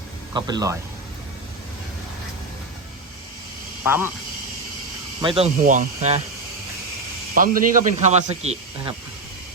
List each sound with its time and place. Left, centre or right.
0.3 s speech: centre
3.8 s speech: centre
5.2 s speech: centre
7.3 s speech: right